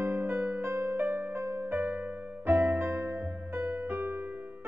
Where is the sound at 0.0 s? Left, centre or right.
Right.